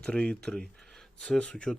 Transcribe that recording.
3,3. Це з учетом.